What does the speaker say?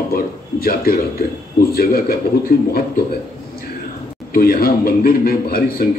पर जाते रहते हैं। उस जगह का बहुत ही महत्व है। तो यहाँ मंदिर में भारी संख्या।